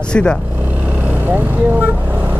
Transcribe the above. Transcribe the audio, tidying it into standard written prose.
सीधा। Thank you.